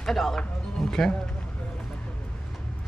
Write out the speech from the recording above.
$1. Okay.